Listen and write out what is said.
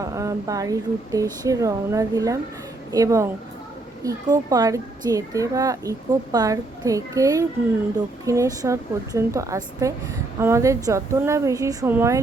বাড়ির উদ্দেশ্যে রওনা দিলাম এবং ইকো পার্ক যেতে বা ইকো পার্ক থেকে দক্ষিণেশ্বর পর্যন্ত আসতে আমাদের যত না বেশি সময়।